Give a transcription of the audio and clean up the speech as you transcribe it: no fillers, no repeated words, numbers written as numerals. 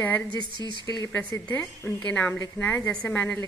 शहर जिस चीज़ के लिए प्रसिद्ध है उनके नाम लिखना है। जैसे मैंने।